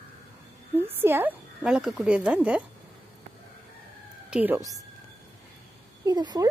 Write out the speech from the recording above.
ஈஸியாக வளர்க்கக்கூடியது தான் இந்த டீ ரோஸ். இது ஃபுல்.